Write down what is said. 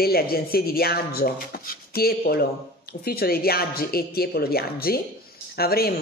Delle agenzie di viaggio Tiepolo, Ufficio dei Viaggi e Tiepolo Viaggi. Avremmo